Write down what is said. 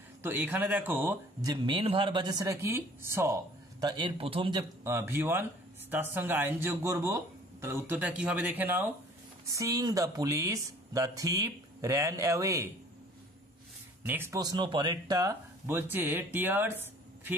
তো এখানে দেখো যে মেন ভার্ব আছে সেটা কি? স। তা এর প্রথম যে V1, তার সঙ্গে আইএনজি যোগ করবো, তাহলে উত্তরটা কি হবে দেখে নাও। Seeing the police, the thief ran away. Next প্রশ্ন পরেরটা বলছে টিয়ার্স।